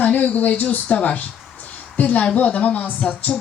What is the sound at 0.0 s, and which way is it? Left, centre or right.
Speech, left.